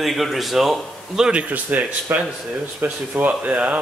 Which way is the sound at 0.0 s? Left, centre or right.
Centre.